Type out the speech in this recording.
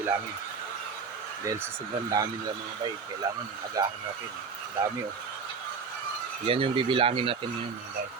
Bilangin. Dahil sa sobrang dami nila mga bay, kailangan agahan natin. Dami oh. Yan yung bibilangin natin ngayon mga bay.